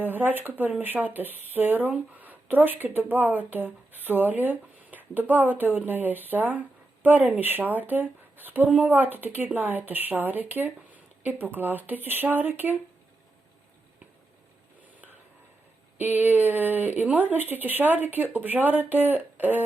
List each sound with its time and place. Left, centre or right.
0.0 s speech: right
16.0 s speech: right